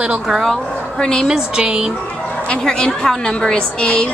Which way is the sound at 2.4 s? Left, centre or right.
Centre.